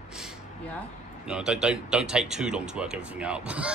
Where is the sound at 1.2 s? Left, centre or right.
Centre.